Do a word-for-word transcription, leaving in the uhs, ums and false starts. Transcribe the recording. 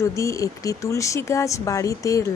যদি একটি তুলসী গাছ বাড়িতে।